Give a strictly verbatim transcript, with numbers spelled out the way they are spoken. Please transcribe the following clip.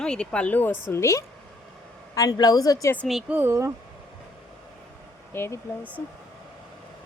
ఇది పళ్ళు వస్తుంది. అండ్ బ్లౌజ్ వచ్చేసి మీకు, ఏది బ్లౌజ్?